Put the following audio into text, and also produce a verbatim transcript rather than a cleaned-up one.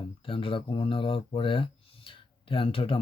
Tan theta common নেওয়ার পরে tan theta.